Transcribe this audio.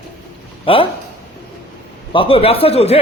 হ্যাঁ, পাকুয়া ব্যবসা চলছে।